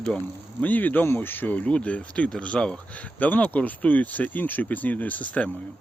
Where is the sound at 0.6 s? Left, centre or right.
Left.